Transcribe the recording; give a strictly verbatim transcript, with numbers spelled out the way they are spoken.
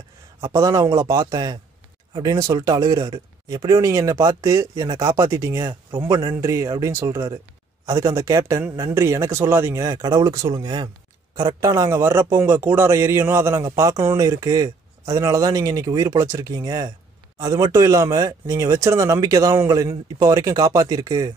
அப்போ தான் நான் உங்களை பார்த்தேன் அப்படின்னு சொல்லிட்டு அழுகிறாரு. எப்படியோ நீங்கள் என்னை பார்த்து என்னை காப்பாற்றிட்டீங்க, ரொம்ப நன்றி அப்படின்னு சொல்கிறாரு. அதுக்கு அந்த கேப்டன், நன்றி எனக்கு சொல்லாதீங்க, கடவுளுக்கு சொல்லுங்கள். கரெக்டாக நாங்கள் வர்றப்போ உங்கள் கூடாரம் எரியணும், அதை நாங்கள் பார்க்கணுன்னு இருக்குது, அதனால தான் நீங்கள் இன்றைக்கி உயிர் பொழைச்சிருக்கீங்க. அது மட்டும் இல்லாமல் நீங்கள் வச்சிருந்த நம்பிக்கை தான் உங்களை இப்போ வரைக்கும் காப்பாற்றிருக்கு.